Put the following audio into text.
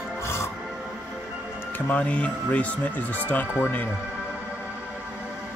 Kamani Ray Smith is the stunt coordinator.